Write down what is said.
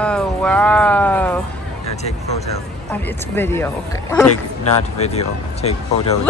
Oh, wow. Now take photo. It's video. Okay. Take not video. Take photo.